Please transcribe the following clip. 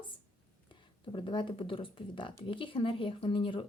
Добре, давайте буду розповідати, в яких енергіях ви нині.